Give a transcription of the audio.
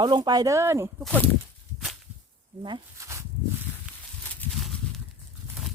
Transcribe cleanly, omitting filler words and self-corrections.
เอาลงไปเด้อนี่ ทุกคน เห็นไหม